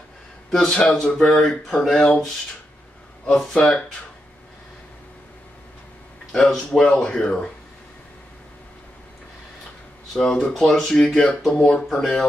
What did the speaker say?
This has a very pronounced effect as well here. So the closer you get, the more pronounced.